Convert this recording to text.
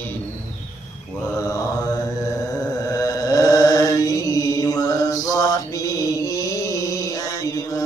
وعلى آله وصحبه.